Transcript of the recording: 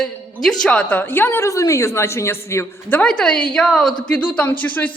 Дівчата, я не розумію значення слів. Давайте я от піду там чи щось.